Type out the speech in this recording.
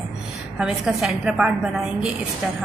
हम इसका centre part बनाएंगे इस तरह।